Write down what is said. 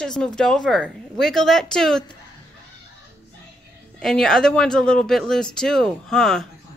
Just moved over. Wiggle that tooth. And your other one's a little bit loose too, huh?